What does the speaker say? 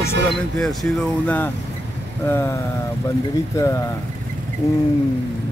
Solamente ha sido una banderita, un